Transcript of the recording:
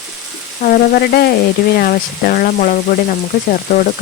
അവരവരുടെ എരിവിനാവശ്യത്തിനുള്ള മുളക് പൊടി നമുക്ക് ചേർത്ത് കൊടുക്കാം.